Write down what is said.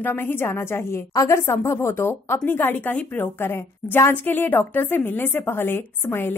में ही जाना चाहिए। अगर संभव हो तो अपनी गाड़ी का ही प्रयोग करें। जांच के लिए डॉक्टर से मिलने से पहले समय लें।